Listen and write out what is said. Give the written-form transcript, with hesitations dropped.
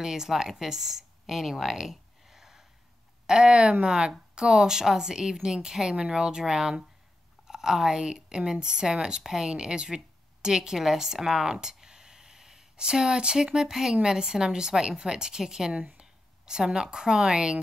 Is like this anyway. Oh my gosh, as the evening came and rolled around, I am in so much pain. It is ridiculous amount. So I took my pain medicine. I'm just waiting for it to kick in so I'm not crying.